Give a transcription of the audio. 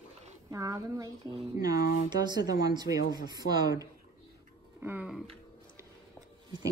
Are them leaking? No, those are the ones we overflowed. You think